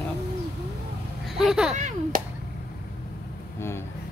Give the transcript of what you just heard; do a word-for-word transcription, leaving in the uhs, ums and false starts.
ហឹម។